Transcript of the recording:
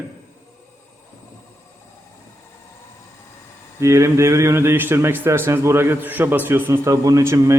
Diyelim devir yönü değiştirmek isterseniz buradaki tuşa basıyorsunuz. Tabi bunun için